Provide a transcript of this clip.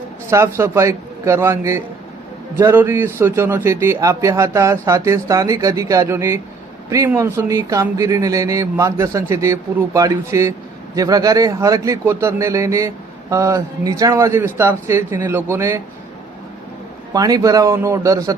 સાફ સફાઈ કરવા અંગે જરૂરી સૂચનો છે તે આપ્યા હતા. સાથે સ્થાનિક અધિકારીઓને પ્રી મોન્સૂનની કામગીરીને લઈને માર્ગદર્શન છે તે પૂરું પાડ્યું છે. જે પ્રકારે હરખલી કોતરને લઈને નીચાણવાળા જે વિસ્તાર છે તેને લોકોને પાણી ભરાવાનો ડર.